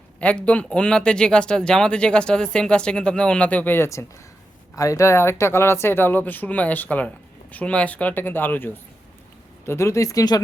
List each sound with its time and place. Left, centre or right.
0.2 s speech: centre
3.8 s speech: left
9.6 s speech: left